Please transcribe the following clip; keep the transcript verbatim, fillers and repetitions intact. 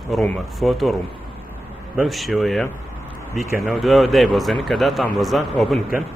Room ە، Photo Room. بەم شێوەیە بیکەنەوە، دوایەوە دایبەزێنن. کە داتان بەزان open بکەن.